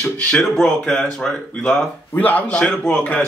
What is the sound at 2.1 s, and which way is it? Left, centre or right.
Speech, left.